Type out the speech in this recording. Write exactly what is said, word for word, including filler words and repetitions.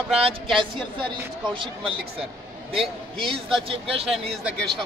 Branch cashier sir is Kaushik Malik sir. They, he is the chief guest and he is the guest of.